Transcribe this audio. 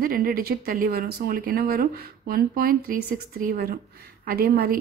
ரெண்டு டிஜிட் தள்ளி வரும். ஸோ உங்களுக்கு என்ன வரும்? 1.363 வரும். அதே மாதிரி.